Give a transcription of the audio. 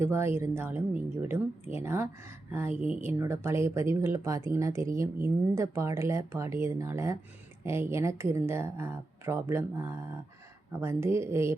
எதுவாக இருந்தாலும் நீங்கிவிடும். ஏன்னா என்னோடய பழைய பதிவுகளில் பார்த்தீங்கன்னா தெரியும், இந்த பாடலை பாடியதுனால எனக்கு இருந்த ப்ராப்ளம் வந்து.